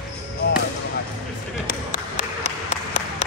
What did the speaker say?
Oh,